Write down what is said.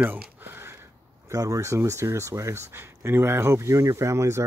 God works in mysterious ways. Anyway, I hope you and your families are